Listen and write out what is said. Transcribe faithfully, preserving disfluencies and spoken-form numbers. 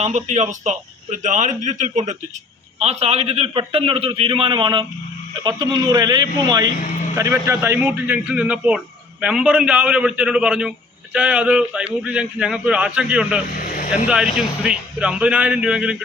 സാമ്പത്തിക അവസ്ഥ ഒരു ദാരിദ്ര്യത്തിൽ കൊണ്ടെത്തിച്ചു. ആ സാഹചര്യത്തിൽ പെട്ടെന്നെടുത്തൊരു തീരുമാനമാണ് പത്ത് മുന്നൂറ് ഇലയപ്പവുമായി കരുവാറ്റ തൈമൂട്ടിൽ ജംഗ്ഷനിൽ നിന്നപ്പോൾ മെമ്പറും രാവിലെ വിളിച്ചതിനോട് പറഞ്ഞു, അച്ചായ, അത് തൈമൂട്ടിൽ ജംഗ്ഷൻ ഞങ്ങൾക്കൊരു ആശങ്കയുണ്ട്, എന്തായിരിക്കും സ്ഥിതി, ഒരു അമ്പതിനായിരം രൂപയെങ്കിലും.